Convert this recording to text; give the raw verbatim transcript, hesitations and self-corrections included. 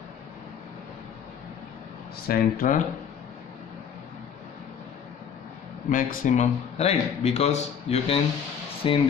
Central maximum, right? Because you can see in